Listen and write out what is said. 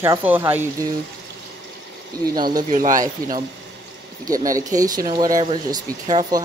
Careful how you do, live your life. If you get medication or whatever, just be careful.